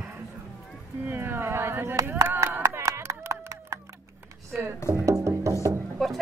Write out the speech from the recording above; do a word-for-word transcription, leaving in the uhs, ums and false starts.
Jaj, de Schön.